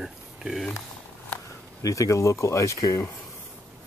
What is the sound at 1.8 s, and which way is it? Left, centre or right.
Speech, left.